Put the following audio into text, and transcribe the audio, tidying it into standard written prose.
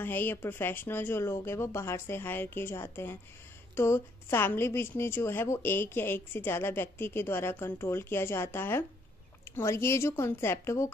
है या प्रोफेशनल जो लोग हैं वो बाहर से हायर किए जाते हैं। तो फैमिली बिजनेस जो है वो एक या एक से ज़्यादा व्यक्ति के द्वारा कंट्रोल किया जाता है और ये जो कॉन्सेप्ट है वो।